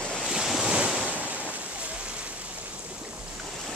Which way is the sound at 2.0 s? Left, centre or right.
Right.